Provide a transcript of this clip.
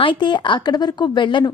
అయితే అక్కడి వరకు వెళ్ళను.